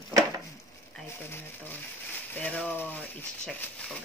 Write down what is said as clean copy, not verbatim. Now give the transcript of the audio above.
Item na to. Pero, i-check ko.